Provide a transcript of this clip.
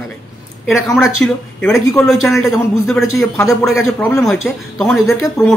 এরা কামড়াচ্ছিল। এবারে কী করলো ওই চ্যানেলটা, যখন বুঝতে পেরেছে যে ফাঁদে পড়ে গেছে, প্রবলেম হয়েছে, তখন এদেরকে প্রমোট।